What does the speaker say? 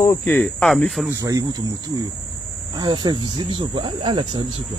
Ok, ah, mais il fallait ozwa ye kutu motu oyo. Ah, faire visiter biso quoi, alakisa biso quoi.